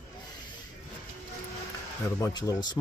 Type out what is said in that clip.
We have a bunch of little small.